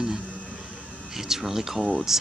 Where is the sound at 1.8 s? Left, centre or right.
Right.